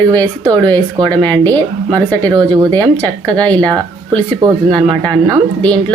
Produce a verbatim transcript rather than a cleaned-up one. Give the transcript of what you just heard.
వేసి తోడు వేసుకోవడమే అండి. మరుసటి రోజు ఉదయం చక్కగా ఇలా పులిసిపోతుంది అనమాట అన్నం. దీంట్లో.